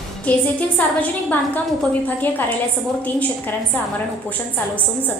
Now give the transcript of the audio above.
केज येथील सार्वजनिक बांधकाम उपविभागीय कार्यालयासमोर तीन शेतकऱ्यांचं आमरण उपोषण चालू असून.